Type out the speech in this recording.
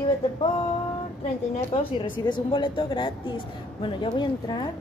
Suscríbete por 39 pesos y recibes un boleto gratis. Bueno, ya voy a entrar.